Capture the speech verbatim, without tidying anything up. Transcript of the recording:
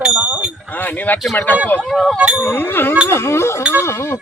ஆ, நீ வரட்ட மாட்டா போ.